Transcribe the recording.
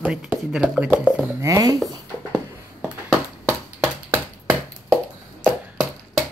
Uite ce drăguțe sunt, vezi?